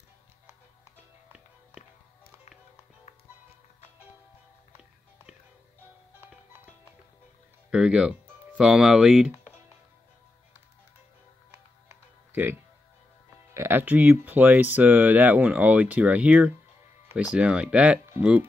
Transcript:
Here we go. Follow my lead. Okay. After you place that one all the way to right here, place it down like that. Boop.